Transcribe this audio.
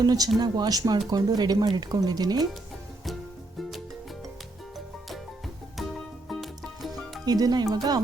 ಇದನ್ನು ಚೆನ್ನಾಗಿ ವಾಶ್ ಮಾಡಿಕೊಂಡು ರೆಡಿ ಮಾಡಿ ಇಟ್ಕೊಂಡಿದ್ದೀನಿ. ಇದನ್ನು ಇವಾಗ.